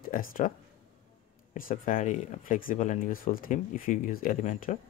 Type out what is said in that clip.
Astra. It's a very flexible and useful theme if you use Elementor.